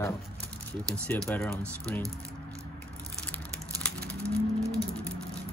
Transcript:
Out so you can see it better on the screen.